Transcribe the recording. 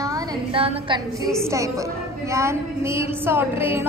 ഞാൻ എന്താന്ന് കൺഫ്യൂസ്ഡ് ആയിപ്പോയി. ഞാൻ മീൽസ് ഓർഡർ ചെയ്യണോ?